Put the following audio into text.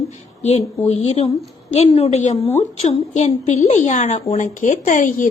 என் உயிரும் என்னுடைய மூச்சும் என் பிள்ளையான உனக்கே தருகிறேன்.